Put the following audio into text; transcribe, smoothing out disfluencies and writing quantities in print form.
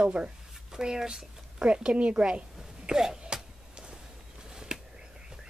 Silver. Gray or silver? Gray. Get me a gray. Gray.